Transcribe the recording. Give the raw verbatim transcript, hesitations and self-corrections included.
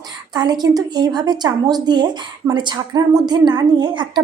তাহলে কিন্তু এইভাবে চামচ দিয়ে মানে ছাঁকনার মধ্যে না নিয়ে একটা।